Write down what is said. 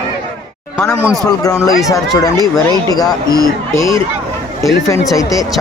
మన మున్సిపల్ గ్రౌండ్లో ఈసారి చూడండి, వెరైటీగా ఈ ఎయిర్ ఎలిఫెంట్స్ అయితే.